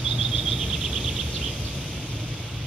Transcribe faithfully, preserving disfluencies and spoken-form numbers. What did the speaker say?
(no speech)